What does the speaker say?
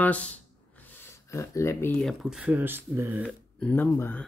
Let me put first the number.